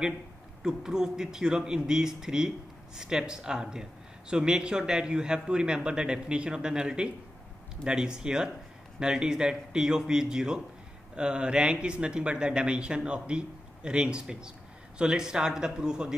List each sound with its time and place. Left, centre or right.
0.6 s speech: centre